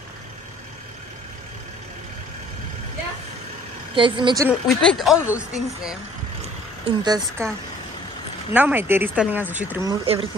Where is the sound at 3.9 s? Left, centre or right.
Centre.